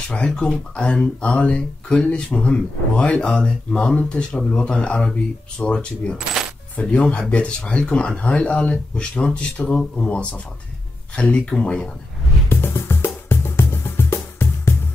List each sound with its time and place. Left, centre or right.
0.1 s speech: centre
12.4 s music: left